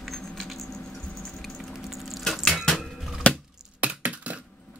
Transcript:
(no speech)